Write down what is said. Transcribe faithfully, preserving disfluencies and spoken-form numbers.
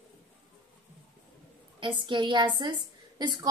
Ascariasis is